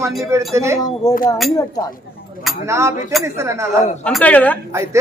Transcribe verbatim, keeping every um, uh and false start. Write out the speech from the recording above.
అన్ని పెడితేనే గోదా అన్ని పెట్టాలి. నా బిడ్డని ఇస్తానన్నారా? అంతే కదా. అయితే.